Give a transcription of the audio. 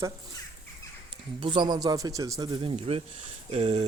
Bu zaman zarfı içerisinde dediğim gibi.